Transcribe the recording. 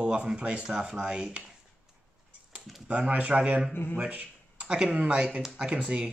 Often play stuff like Burnrise Dragon, which I can see.